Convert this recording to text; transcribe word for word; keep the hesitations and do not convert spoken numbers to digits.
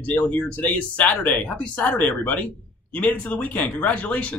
Dale here. Today is Saturday. Happy Saturday, everybody. You made it to the weekend. Congratulations.